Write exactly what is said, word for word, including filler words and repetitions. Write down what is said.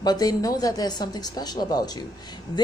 But they know that there's something special about you. They